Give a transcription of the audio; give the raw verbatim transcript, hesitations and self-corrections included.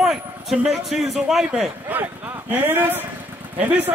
Point to make Jesus a white man. You hear this? And this.